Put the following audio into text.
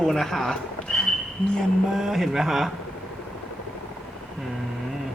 นะคะ เนียนมากเห็นไหมคะ